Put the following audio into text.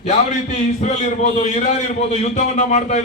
ಯಾವ ರೀತಿ ಇಸ್ರೇಲ್ ಇರ್ಬೋದು, ಇರಾನ್ ಇರ್ಬೋದು, ಯುದ್ಧವನ್ನ ಮಾಡ್ತಾ.